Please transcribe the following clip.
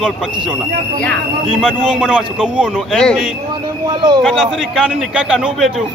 Practitioner. Gima duong' mane wacho kawuono en ni kata sirikal ni kaka nobet.